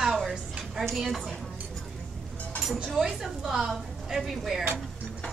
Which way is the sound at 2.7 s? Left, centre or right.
Centre.